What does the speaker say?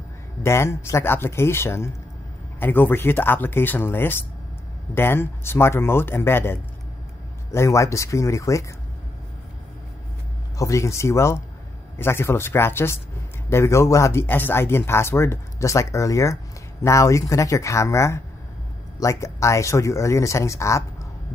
Then select application and go over here to application list, then SmartRemote embedded. Let me wipe the screen really quick. Hopefully you can see well. It's actually full of scratches. There we go. We'll have the SSID and password just like earlier. Now you can connect your camera like I showed you earlier in the settings app.